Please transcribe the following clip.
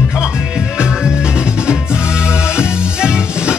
Come on.